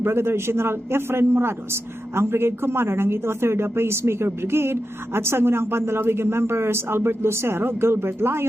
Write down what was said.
Brigadier General Efren Morados, ang Brigade Commander ng 803rd Pacemaker Brigade at Sangguniang Panlalawigan members Albert Lucero, Gilbert Lyon,